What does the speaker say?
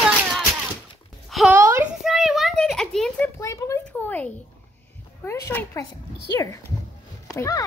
Oh, this is what I wanted, a dancing Playboy toy. Where should I press it? Here. Wait.